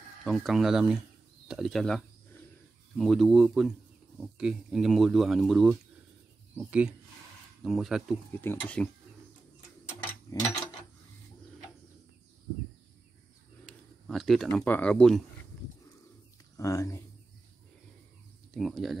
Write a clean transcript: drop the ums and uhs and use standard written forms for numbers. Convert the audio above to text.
Longkang dalam ni tak ada celah. Nombor 2 pun okey. Ini nombor 2, nombor 2. Okey. Nombor 1 kita tengok pusing. Mata tak nampak, rabun. Ha, ni. Tengok sekejap.